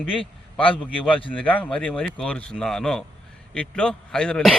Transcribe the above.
Passbook ఇవ్వాల్సిందిగా మరీ మరీ కోరుచున్నాను. ఇట్లు హైదరాబాద్.